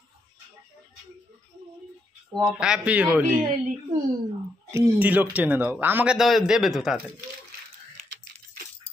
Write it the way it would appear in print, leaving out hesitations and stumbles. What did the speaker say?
Happy Holi. তিলক টেনে দাও, আমাকে দাও, দেবে তো তাড়াতাড়ি।